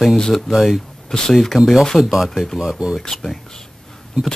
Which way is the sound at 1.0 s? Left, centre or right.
Centre.